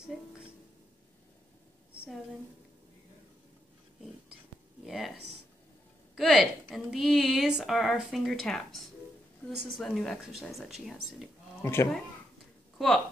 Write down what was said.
6, 7, 8. Yes. Good. And these are our finger taps. This is the new exercise that she has to do. Okay. Cool.